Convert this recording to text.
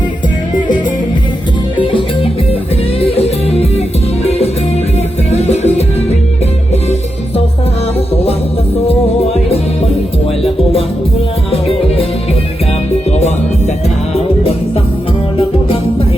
สาวๆก็หวังจะสวย คนป่วยแล้วก็หวังทุเลา คนดำก็หวังจะขาว คนสักเมาแล้วก็หวังใส